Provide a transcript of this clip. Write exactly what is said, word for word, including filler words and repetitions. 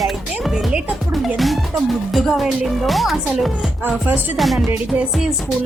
అయితే వెళ్ళేటప్పుడు ఎంత ముద్దుగా వెళ్ళిందో అసలు. ఫస్ట్ తనని రెడీ చేసి స్కూల్.